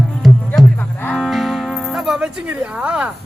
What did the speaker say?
எப்படி வாங்குற? நம்ம வச்சுங்கிறியா?